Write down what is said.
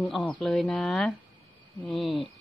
ออกเลยนะ นี่